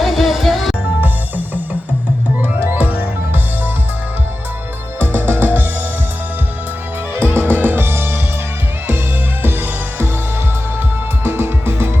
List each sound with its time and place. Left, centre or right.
0.0 s music: centre
2.4 s music: right
4.9 s music: right
7.3 s music: right
9.4 s music: right
11.2 s music: right